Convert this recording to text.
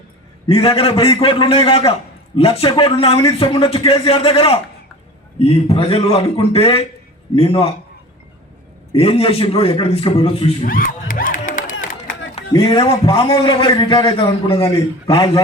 నీ దగ్గర 1000 కోట్లు ఉన్నాయి కాక 1,00,000 కోట్లు ఉన్న అవినీతి సొమ్ము ఉండొచ్చు కేసీఆర్ దగ్గర. ఈ ప్రజలు అనుకుంటే నిన్ను ఏం చేసిండ్రో, ఎక్కడ తీసుకుపోయినో చూసి. నేనేమో ఫామ్ హౌస్ లో పోయి రిటైర్ అవుతాను అనుకున్నా కానీ కాదు.